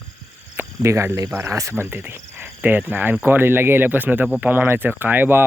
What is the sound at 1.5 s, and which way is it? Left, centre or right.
Speech, right.